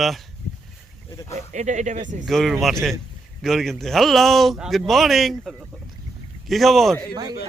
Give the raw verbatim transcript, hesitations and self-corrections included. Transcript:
এটা এটা বেশি। গরুর মাঠে গরু কিনতে। Hello, good morning, কি খবর?